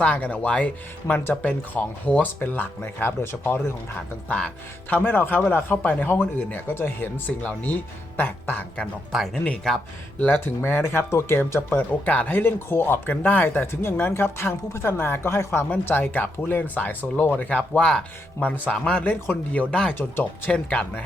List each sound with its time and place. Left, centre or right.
0.0 s speech: left
1.5 s speech: centre
2.2 s speech: left
4.3 s speech: centre
4.9 s speech: left
7.3 s speech: left
9.1 s speech: centre
10.2 s speech: left
12.0 s speech: left
17.7 s speech: centre
19.9 s speech: left
20.5 s speech: left